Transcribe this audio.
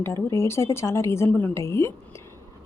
Rates అయితే చాలా reasonable ఉంటాయి.